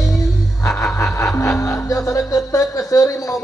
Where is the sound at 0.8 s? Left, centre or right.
Left.